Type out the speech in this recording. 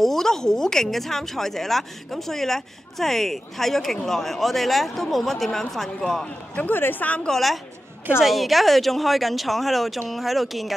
多好勁嘅參賽者啦，咁所以呢，即係睇咗勁耐，我哋呢都冇乜點樣瞓過。咁佢哋三個呢，其實而家佢哋仲開緊廠喺度，仲喺度見緊。